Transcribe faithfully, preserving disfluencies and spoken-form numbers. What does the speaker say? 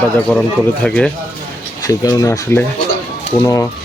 তাজাকরণ করে থাকে। সেই কারণে আসলে কোনো।